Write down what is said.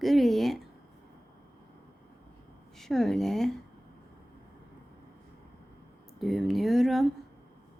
Griyi şöyle düğümlüyorum.